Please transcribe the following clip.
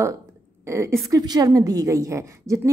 Scripture में दी गई है। जितने।